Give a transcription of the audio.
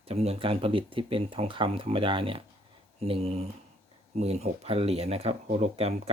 จำนวนการผลิตที่เป็นทองคำธรรมดาเนี่ย16,000 เหรียญนะครับโฮโลแกรม